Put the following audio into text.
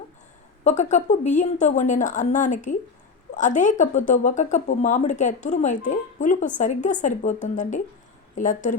ఒక కప్పు బియ్యంతో వండిన అన్నానికి అదే కప్పుతో ఒక కప్పు మామిడికాయ తురుము అయితే పులుపు సరిగ్గా సరిపోతుందండి. ఇలా తురిమి.